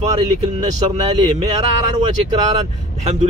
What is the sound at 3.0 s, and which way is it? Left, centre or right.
Speech, right.